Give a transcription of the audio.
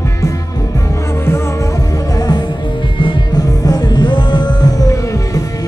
I was all right till I fell in love.